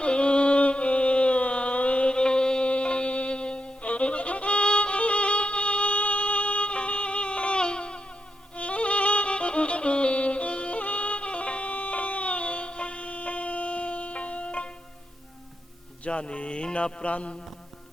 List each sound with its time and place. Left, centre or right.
0.0 s music: left
8.5 s music: left
11.7 s a sound: left
16.0 s music: left
16.7 s mantra: left